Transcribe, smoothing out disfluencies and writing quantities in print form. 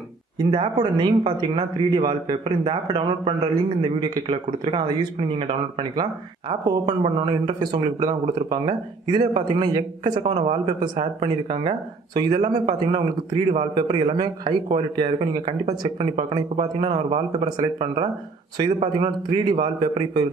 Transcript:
இந்த ஆப்போட நேம் பார்த்தீங்கன்னா 3D wallpaper. இந்த ஆப்பை டவுன்லோட் பண்ணுற லிங்க் இந்த வீடியோ கீழே கொடுத்துருக்கேன். அதை யூஸ் பண்ணி நீங்கள் டவுன்லோட் பண்ணிக்கலாம். ஆப் ஓப்பன் பண்ணோன்னா இன்டர்ஃபேஸ் உங்களுக்கு இப்படி தான் கொடுத்துருப்பாங்க. இதிலே பார்த்தீங்கன்னா எக்கச்சக்கமான வால்பேப்பர்ஸ் ஆட் பண்ணியிருக்காங்க. ஸோ இதெல்லாமே பார்த்தீங்கன்னா உங்களுக்கு 3D wallpaper எல்லாமே ஹை குவாலிட்டியாக இருக்கும். நீங்கள் கண்டிப்பாக செக் பண்ணி பார்க்கணும். இப்போ பார்த்தீங்கன்னா நான் ஒரு வால்பேப்பரை செலக்ட் பண்ணுறேன். ஸோ இது பார்த்தீங்கன்னா 3D wallpaper. இப்போ.